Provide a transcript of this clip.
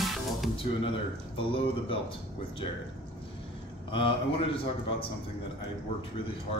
Welcome to another Below the Belt with Jared. I wanted to talk about something that I worked really hard.